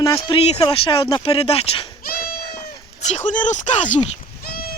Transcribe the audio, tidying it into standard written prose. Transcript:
У нас приїхала ще одна передача. Тихо, не розказуй.